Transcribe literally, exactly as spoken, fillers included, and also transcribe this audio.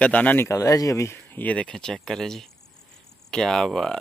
का दाना निकल रहा है जी अभी, ये देखें, चेक करें जी, क्या बात।